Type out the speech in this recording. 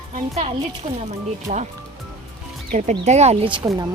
అంతా అల్లించుకున్నామండి. ఇట్లా ఇక్కడ పెద్దగా అల్లించుకున్నాము.